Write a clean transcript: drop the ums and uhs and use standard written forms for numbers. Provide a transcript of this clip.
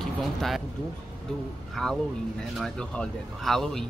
Que vão estar do Halloween, né? Não é do Holiday, é do Halloween.